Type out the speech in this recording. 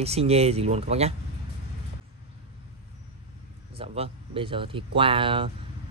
Xi nhê gì luôn các bác nhé. Dạ vâng, bây giờ thì qua.